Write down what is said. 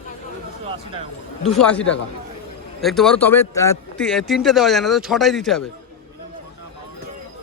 280 টাকা। দেখতে পারো, তবে তিনটে দেওয়া যায় না, তো ছটাই দিতে হবে।